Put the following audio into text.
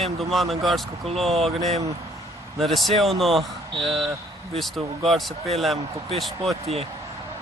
Doma na gorsko kolo, grem na Resevno, v bistvu gor se peljem po peš poti.